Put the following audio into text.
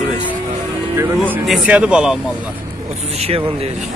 Bu neçədir bala almalılar? 32'ye bunu deyirik.